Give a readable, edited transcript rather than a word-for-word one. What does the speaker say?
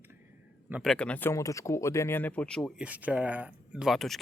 Наприклад, на цьому точку один я не почув і ще два точки.